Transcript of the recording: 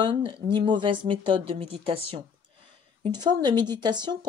Bonne ni mauvaise méthode de méditation. Une forme de méditation.